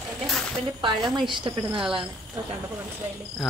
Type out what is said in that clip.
എന്റെ ഹസ്ബൻഡ് പഴമ ഇഷ്ടപ്പെടുന്ന ആളാണ്. അത് കണ്ടപ്പോൾ മനസ്സിലായില്ലേ?